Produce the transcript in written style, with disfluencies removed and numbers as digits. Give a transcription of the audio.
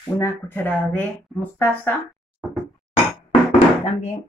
Una cucharada de mostaza, también